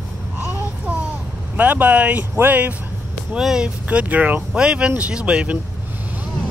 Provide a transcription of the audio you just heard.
Bye-bye. Wave. Wave. Good girl. Waving. She's waving.